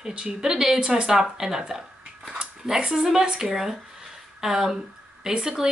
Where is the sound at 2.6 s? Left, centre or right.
Centre.